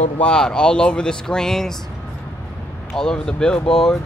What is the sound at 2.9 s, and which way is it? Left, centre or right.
Speech, centre.